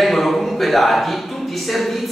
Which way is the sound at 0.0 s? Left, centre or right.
Centre.